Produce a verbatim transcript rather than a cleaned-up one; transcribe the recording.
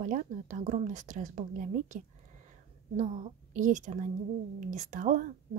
Болят, но это огромный стресс был для Мики. Но есть она не, не стала.